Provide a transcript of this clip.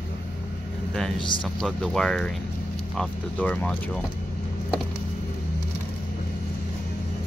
And then you just unplug the wiring off the door module.